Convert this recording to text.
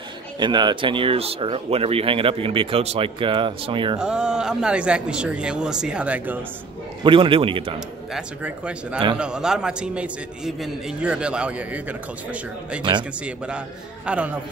In 10 years or whenever you hang it up, you're going to be a coach like some of your... I'm not exactly sure yet. We'll see how that goes. What do you want to do when you get done? That's a great question. I don't know. A lot of my teammates, even in Europe, they're like, oh, yeah, you're going to coach for sure. They just can see it. But I don't know.